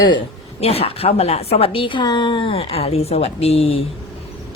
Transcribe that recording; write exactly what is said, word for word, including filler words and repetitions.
อ เนี่ยค่ะ เข้ามาละ สวัสดีค่ะ อาลีสวัสดี